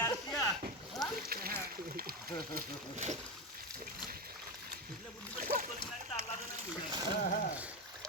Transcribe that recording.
হ্যাঁ।